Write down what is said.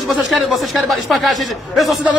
Vocês querem espancar a gente. Eu sou cidadão.